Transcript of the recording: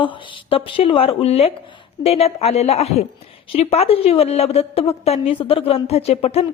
तपशीलवार उल्लेख देण्यात आलेला आहे. श्रीपाद श्रीवल्लभ दत्तभक्तांनी सदर ग्रंथाचे पठण.